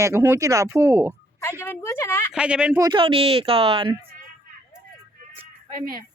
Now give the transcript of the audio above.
กหูจิหล่อผู้ ใครจะเป็นผู้ชนะ ใครจะเป็นผู้โชคดีก่อน ไปแม่